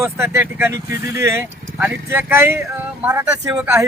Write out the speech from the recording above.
व्यवस्था त्या ठिकाणी केलेली आहे आणि जे काही मराठा सेवक आहेत.